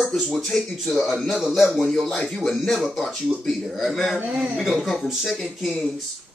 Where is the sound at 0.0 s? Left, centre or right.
Centre.